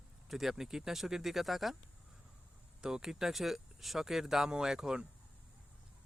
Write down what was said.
যদি আপনি কীটনাশকের দিকে তাকান, তো কীটনাশকের দামও এখন।